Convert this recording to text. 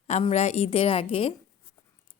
আমরা ঈদের আগে।